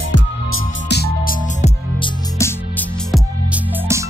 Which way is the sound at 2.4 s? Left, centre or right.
Centre.